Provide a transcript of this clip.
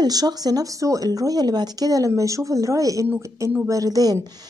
الشخص نفسه الرؤية اللي بعد كده لما يشوف الرأي انه بردان.